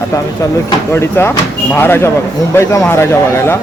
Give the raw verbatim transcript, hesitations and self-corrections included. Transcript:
आता आम्ही चाललो खेतवाडीचा महाराजा बघ, मुंबईचा महाराजा बघायला.